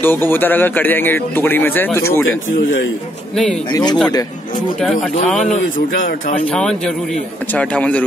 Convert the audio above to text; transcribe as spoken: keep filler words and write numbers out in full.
दो कबूतर अगर कट जाएंगे टुकड़ी में से तो छूट है। हो जाएगी। नहीं, नहीं छूट है, छूट है। अट्ठावन छूट है, अट्ठावन जरूरी है। अच्छा, अट्ठावन जरूरी।